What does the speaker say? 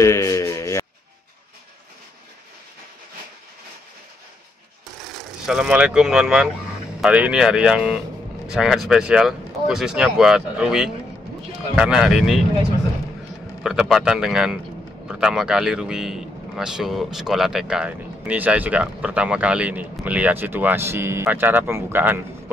Ya. Assalamualaikum teman-teman. Hari ini hari yang sangat spesial, khususnya buat Rui, karena hari ini bertepatan dengan pertama kali Rui masuk sekolah TK ini. Ini saya juga pertama kali ini melihat situasi acara pembukaan.